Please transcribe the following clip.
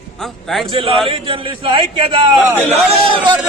Thanks. వర్ధిల్లాలి జర్నలిస్టుల ఐక్యత.